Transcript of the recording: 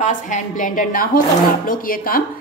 पास hand blender ना हो तो आप लोग ये काम